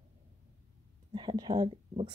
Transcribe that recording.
The hedgehog looks